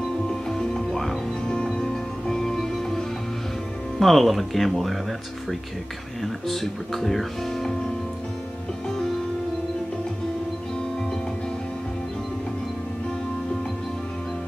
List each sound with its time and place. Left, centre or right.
0.0 s music: centre
1.5 s music: centre
4.0 s speech: centre
6.2 s speech: centre